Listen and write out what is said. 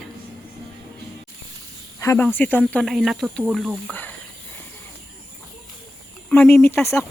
Habang si Tonton ay natutulog, mamimitas ako.